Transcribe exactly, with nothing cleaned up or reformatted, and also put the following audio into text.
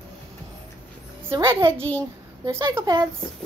It's the redhead gene. They're psychopaths.